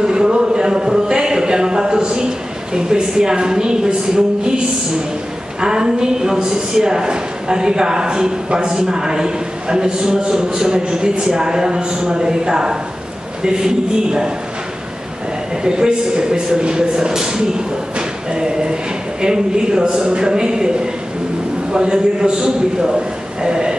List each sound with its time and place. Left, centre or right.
0.0 s a sound: centre
2.7 s a man's voice: centre
15.6 s a man's voice: centre